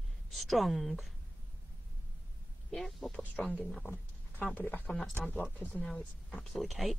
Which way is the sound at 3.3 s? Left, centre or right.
Centre.